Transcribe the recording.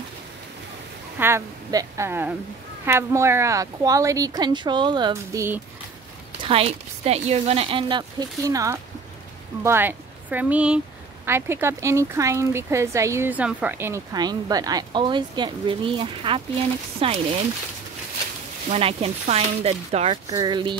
Have more quality control of the types that you're gonna end up picking up. But for me, I pick up any kind because I use them for any kind, but I always get really happy and excited when I can find the darker leaves.